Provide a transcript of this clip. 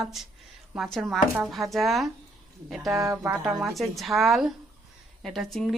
মাছের মাথা ভাজা, এটা বাটা মাছের ঝাল, এটা চিংড়ি।